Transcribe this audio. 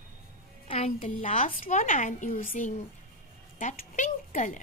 And the last one I am using that pink color.